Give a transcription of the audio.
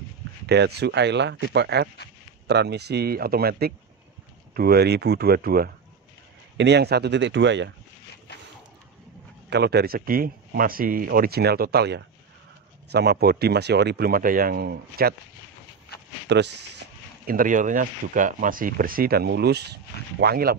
Daihatsu Ayla tipe R, transmisi otomatis 2022. Ini yang 1.2 ya. Kalau dari segi masih original total ya. Sama bodi masih ori, belum ada yang cat. Terus interiornya juga masih bersih dan mulus, wangi lah.